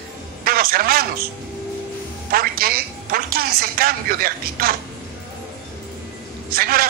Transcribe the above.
de los hermanos. ¿Por qué ese cambio de actitud? Señora